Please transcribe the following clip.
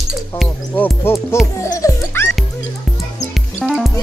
Hop hop hop hop.